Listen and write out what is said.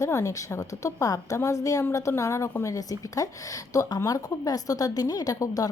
অনেক স্বাগত। তো পাবদা মাছ দিয়ে আমরা তো নানা রকমের রেসিপি খাই। তো আমার খুব ব্যস্ততার দিনে এটা খুব দরকার।